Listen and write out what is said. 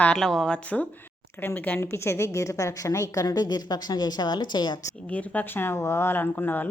కార్లో పోవచ్చు. ఇక్కడ మీకు కనిపించేది గిరి ప్రదక్షిణ. ఇక్కడ నుండి గిరి ప్రదక్షిణ చేసే వాళ్ళు చేయవచ్చు. గిరి ప్రదక్షిణ పోవాలనుకున్న వాళ్ళు.